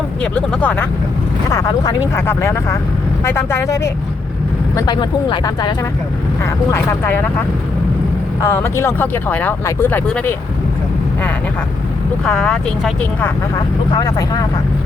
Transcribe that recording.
เหยียบลึกเหมือนเมื่อก่อนนะ นะคะพาลูกค้านี่วิ่งขากลับแล้วนะคะ ไปตามใจแล้วใช่ไหมพี่ มันไปมันพุ่งไหลตามใจแล้วใช่ไหม ครับ พุ่งไหลตามใจแล้วนะคะ เมื่อกี้ลองเข้าเกียร์ถอยแล้วไหลปื๊ดไหลปื๊ดไหมพี่ ครับ เนี่ยค่ะ ลูกค้าจริงใช้จริงค่ะนะคะ ลูกค้ามาจากสาย5ค่ะ